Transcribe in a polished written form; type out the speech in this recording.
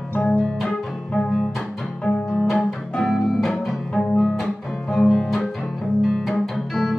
(no speech)